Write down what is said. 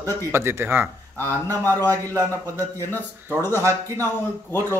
ಪದ್ಧತಿ. ಪದ್ಧತಿ. ಆ ಅನ್ನ ಮಾರುವ ಹಾಗಿಲ್ಲ ಅನ್ನೋ ಪದ್ಧತಿಯನ್ನು ತೊಡೆದು ಹಾಕಿ ನಾವು ಹೋಟ್ಲು.